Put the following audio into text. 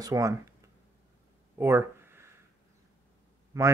1, or